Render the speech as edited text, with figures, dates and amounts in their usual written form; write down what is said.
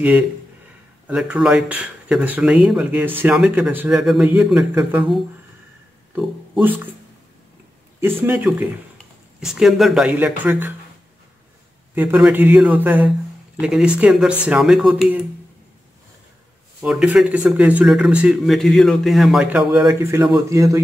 ये electrolyte capacitor नहीं है बल्कि सिरामिक कैपेसिटर है। अगर मैं ये कनेक्ट करता हूँ तो इसमें चूँकि इसके अंदर dielectric paper material होता है, लेकिन इसके अंदर सिरामिक होती है और डिफरेंट किस्म के इंसुलेटर मटेरियल होते हैं, माइका वगैरह की फिल्म होती है। तो